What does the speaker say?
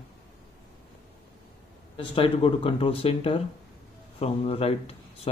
Let's try to go to control center from the right.